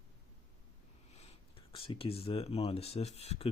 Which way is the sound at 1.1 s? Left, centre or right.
Left.